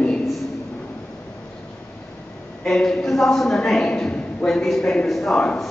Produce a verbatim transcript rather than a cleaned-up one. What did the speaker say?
Needs. In two thousand eight, when this paper starts,